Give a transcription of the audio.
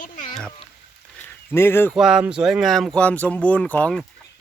ครับ นี่คือความสวยงามความสมบูรณ์ของ